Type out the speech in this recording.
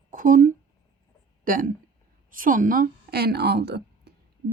Kunden. Sonuna n aldı.